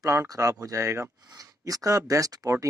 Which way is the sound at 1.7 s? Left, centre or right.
Right.